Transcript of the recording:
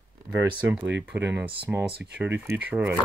Very simply put in a small security feature. I